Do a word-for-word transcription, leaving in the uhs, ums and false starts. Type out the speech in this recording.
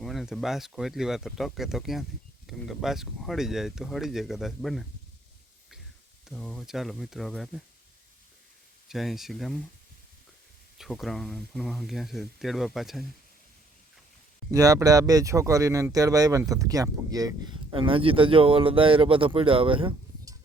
મને તો બાસકો એટલી વાર તો ટકે તો ક્યાંથી, કેમ કે બાસકો હળી જાય તો હળી જાય કદાચ બને. તો ચાલો મિત્રો, હવે આપણે જઈએ છીએ ગામમાં. છોકરાઓને ભણવા ગયા છે, તેડવા પાછા. જે આપણે આ બે છોકરીને તેડવા આવ્યા ને તો ક્યાં પૂગી આવી. અને હજી તો જો ઓલો દાયરો બધો પડ્યો આવે છે.